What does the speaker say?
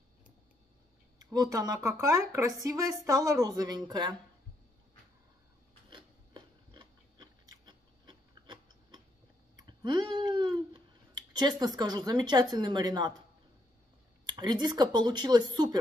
Вот она какая красивая стала, розовенькая. Честно скажу, замечательный маринад. Редиска получилась супер.